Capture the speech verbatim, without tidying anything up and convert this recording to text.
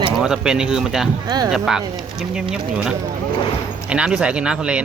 อ๋อถ้าเป็นนี่คือมันจะ เออ จะปากเงียบเงียบเงียบอยู่นะ ไอ้น้ำที่ใส่คือน้ำทะเล。